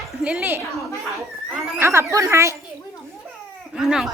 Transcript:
ลิลลี่ เอาขับปุ้นให้ น้อง